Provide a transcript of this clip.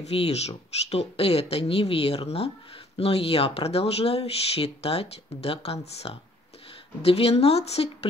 Вижу, что это неверно, но я продолжаю считать до конца. 12.